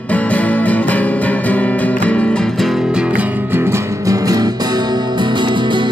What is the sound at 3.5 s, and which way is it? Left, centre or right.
Music, right.